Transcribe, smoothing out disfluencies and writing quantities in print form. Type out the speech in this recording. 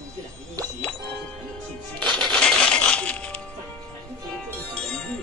这两个议席，他是很有信心。反团结政府的。